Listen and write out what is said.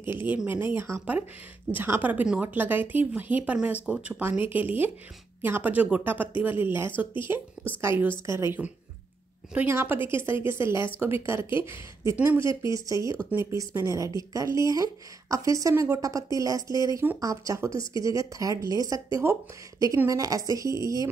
के लिए मैंने यहाँ पर जहाँ पर अभी नॉट लगाई थी वहीं पर मैं उसको छुपाने के लिए यहाँ पर जो गोटा पत्ती वाली लेस होती है उसका यूज़ कर रही हूँ। तो यहाँ पर देखिए इस तरीके से लेस को भी करके जितने मुझे पीस चाहिए उतने पीस मैंने रेडी कर लिए हैं। अब फिर से मैं गोटा पत्ती लेस ले रही हूँ। आप चाहो तो इसकी जगह थ्रेड ले सकते हो, लेकिन मैंने ऐसे ही ये।